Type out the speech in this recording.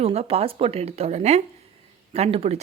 இவங்க பாஸ்போர்ட் எடுத்த உடனே கண்டுபிடிச்சி.